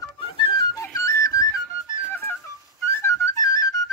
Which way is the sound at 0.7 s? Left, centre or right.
Left.